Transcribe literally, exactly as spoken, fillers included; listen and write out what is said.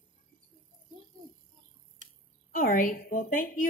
All right. Well, thank you.